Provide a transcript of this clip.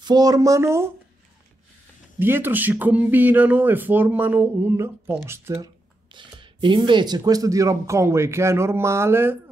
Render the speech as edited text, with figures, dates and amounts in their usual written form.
Formano, dietro si combinano e formano un poster. E invece questo di Rob Conway, che è normale,